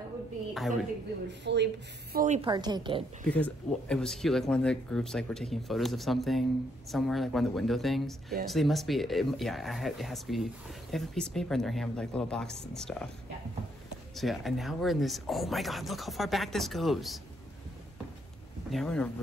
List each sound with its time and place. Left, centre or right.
0.6 s speech: centre
1.4 s speech: right
2.1 s a woman's voice: right
3.3 s speech: centre
14.1 s speech: centre
18.7 s speech: centre